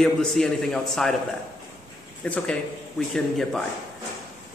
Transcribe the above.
Able to see anything outside of that. It's okay, we can get by.